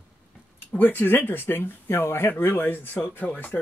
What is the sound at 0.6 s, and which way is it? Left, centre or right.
Speech, left.